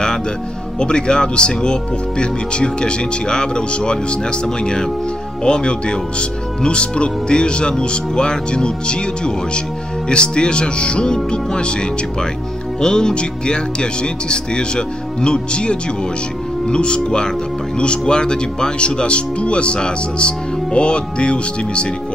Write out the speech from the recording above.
Obrigado, Senhor, por permitir que a gente abra os olhos nesta manhã. Ó meu Deus, nos proteja, nos guarde no dia de hoje. Esteja junto com a gente, Pai. Onde quer que a gente esteja no dia de hoje, nos guarda, Pai, nos guarda debaixo das tuas asas. Ó Deus de misericórdia.